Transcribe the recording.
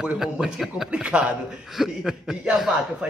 Boi romântico é complicado. E a vaca faz